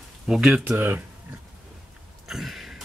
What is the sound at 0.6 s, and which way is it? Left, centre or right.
Speech, right.